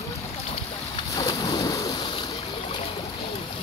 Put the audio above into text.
(no speech)